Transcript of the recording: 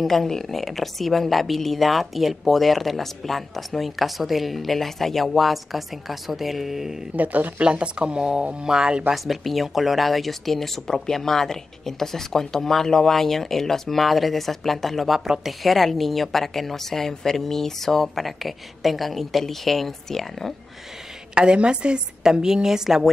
Reciban la habilidad y el poder de las plantas, ¿no? En caso de las ayahuascas, en caso de otras plantas como malvas, el piñón colorado, ellos tienen su propia madre. Entonces, cuanto más lo bañan, las madres de esas plantas lo va a proteger al niño para que no sea enfermizo, para que tengan inteligencia, ¿no? Además, también es la abuela.